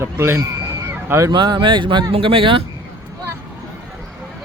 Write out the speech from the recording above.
Plane. Awit ma, Mex, mahagbong kami ha?